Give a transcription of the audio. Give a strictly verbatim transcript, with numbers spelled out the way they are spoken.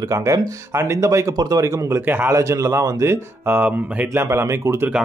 இருக்காங்க. அண்ட் இந்த பைக்கை பொறுத்த வரைக்கும் உங்களுக்கு ஹாலஜனில் தான் வந்து ஹெட்லாம்ப் எல்லாமே கொடுத்துருக்காங்க.